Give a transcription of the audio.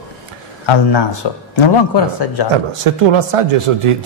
Al naso. Non l'ho ancora assaggiato. Allora, se tu lo assaggi, adesso ti